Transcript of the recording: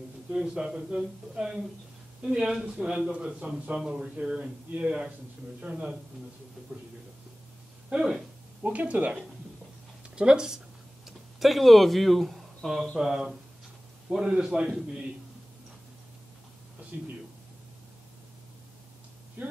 Doing stuff, and then in the end, it's going to end up with some sum over here in EAX, and it's going to return that, and this is the procedure does. Anyway, we'll get to that. So let's take a little view of what it is like to be a CPU. If you're